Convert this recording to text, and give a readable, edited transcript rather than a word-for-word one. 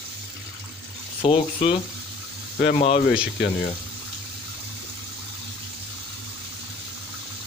Soğuk su ve mavi ışık yanıyor.